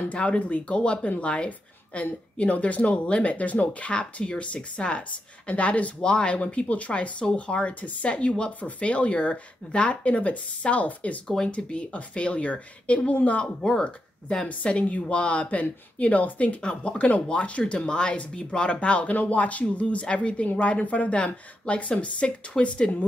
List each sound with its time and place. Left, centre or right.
0.1 s speech: left
11.2 s speech: centre
11.5 s speech: left
13.6 s speech: centre
14.6 s speech: left